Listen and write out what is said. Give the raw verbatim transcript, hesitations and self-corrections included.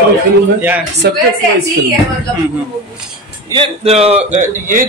Film है, subject wise film है। ये ये।